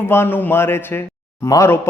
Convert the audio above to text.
વાનું મારે છે. મારો.